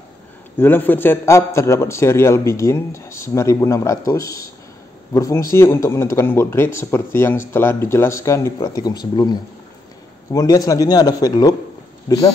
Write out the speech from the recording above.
Di dalam void setup terdapat serial begin 9600 berfungsi untuk menentukan baud rate seperti yang telah dijelaskan di praktikum sebelumnya. Kemudian selanjutnya ada void loop. Di dalam